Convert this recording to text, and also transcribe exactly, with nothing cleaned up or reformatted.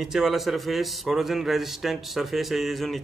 नीचे वाला surface corrosion resistant surface है, ये जो।